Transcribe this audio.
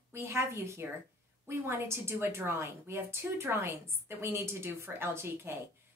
We have you here. We wanted to do a drawing. We have two drawings that we need to do for LGK.